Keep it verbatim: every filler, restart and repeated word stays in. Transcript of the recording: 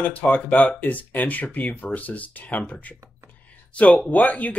To talk about is entropy versus temperature. So what you